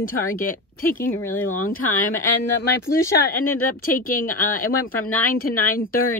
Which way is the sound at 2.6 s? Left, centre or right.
Left.